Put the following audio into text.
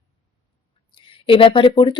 এ ব্যাপারে।